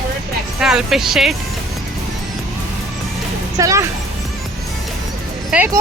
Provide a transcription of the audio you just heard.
अल्पेश शेठ, चला. हे.